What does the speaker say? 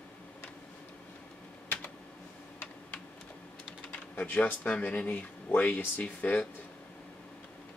Adjust them in any way you see fit.